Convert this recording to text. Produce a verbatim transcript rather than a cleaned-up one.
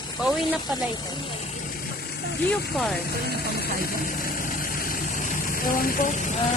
Pauwi na pala ito. Geopark. Ewan ko. Ah,